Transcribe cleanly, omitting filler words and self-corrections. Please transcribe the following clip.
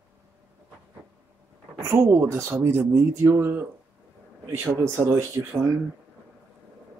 So, das war wieder ein Video. Ich hoffe, es hat euch gefallen.